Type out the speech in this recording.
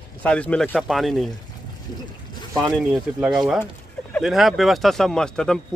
शायद इसमें लगता पानी नहीं है, पानी नहीं है, सिर्फ लगा हुआ है। लेकिन हाँ व्यवस्था सब मस्त है एकदम।